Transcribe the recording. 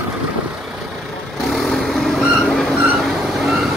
(no speech)